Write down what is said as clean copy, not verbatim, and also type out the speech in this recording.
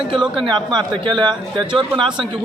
असंख्य लोकांनी आत्महत्या केल्या, त्याच्यावर पण असंख्य.